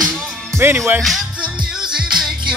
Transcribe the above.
But anyway.